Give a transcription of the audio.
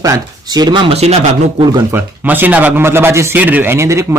ઉપરાંત શેડમાં મશીનના ભાગનું કુલ ઘનફળ. મશીનના ભાગનો મતલબ આ જે શેડ રહ્યો એની અંદર એક.